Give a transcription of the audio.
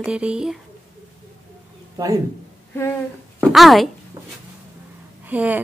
दे रही है। आए है।